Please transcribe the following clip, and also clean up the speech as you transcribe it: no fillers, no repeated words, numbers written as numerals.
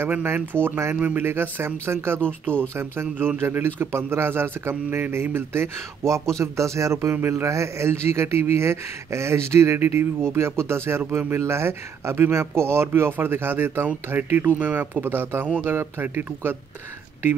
7949 में मिलेगा। सैमसंग का दोस्तों, सैमसंग जो जनरली उसके 15,000 से कम नहीं मिलते, वो आपको सिर्फ 10,000 रुपये में मिल रहा है। LG का टीवी है, HD ready TV, वो भी आपको 10,000 रुपये में मिल रहा है। अभी मैं आपको और भी ऑफर दिखा देता हूँ। 32 में मैं आपको बताता हूँ। अगर आप 32 का टीवी